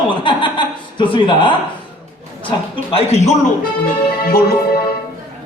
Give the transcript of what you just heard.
좋습니다. 자, 그럼 마이크 이걸로, 오늘 이걸로.